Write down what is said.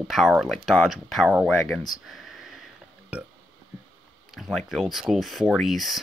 Power, like Dodge Power Wagons, like the old school 40s.